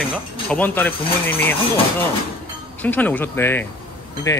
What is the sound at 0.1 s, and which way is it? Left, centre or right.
Speech, centre.